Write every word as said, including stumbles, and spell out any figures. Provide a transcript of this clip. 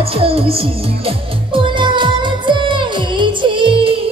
出息呀，我俩在一起。